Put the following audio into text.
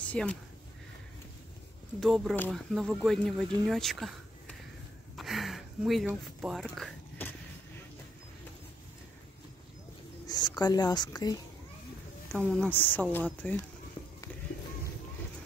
Всем доброго новогоднего денечка. Мы идем в парк с коляской. Там у нас салаты.